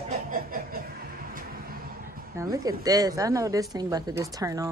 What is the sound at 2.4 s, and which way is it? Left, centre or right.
A woman's voice, centre.